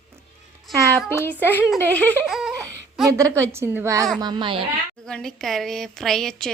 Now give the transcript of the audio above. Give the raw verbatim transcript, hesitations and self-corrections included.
Happy Sunday. నిద్రకు వచ్చింది బాగా మా అమ్మాయి. ఇదిగోండి, కర్రీ ఫ్రై వచ్చే.